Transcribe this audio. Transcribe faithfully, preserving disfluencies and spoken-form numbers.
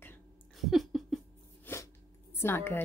It's not good.